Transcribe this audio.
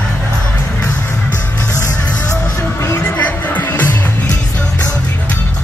She'll be the death of me.